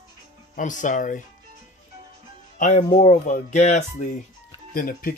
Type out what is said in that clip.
I'm sorry. I am more of a Gastly than a Pikachu.